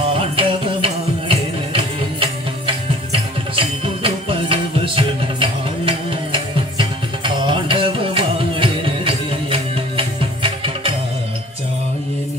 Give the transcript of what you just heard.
తాండవమాడెనరే Shivudu పరవశమునా తాండవమాడెనరే Katyayani.